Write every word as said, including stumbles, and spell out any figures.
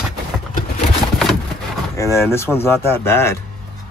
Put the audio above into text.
And then this one's not that bad.